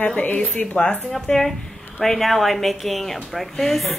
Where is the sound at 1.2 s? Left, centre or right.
Centre.